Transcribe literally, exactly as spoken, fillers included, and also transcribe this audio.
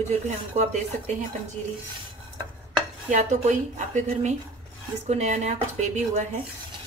बुजुर्ग हैं उनको आप दे सकते हैं पंजीरी, या तो कोई आपके घर में जिसको नया नया कुछ बेबी हुआ है।